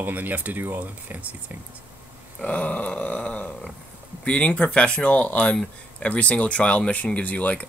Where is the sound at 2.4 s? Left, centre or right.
Left.